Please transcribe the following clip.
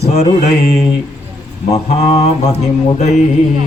స్వరుడై మహామహిముడై.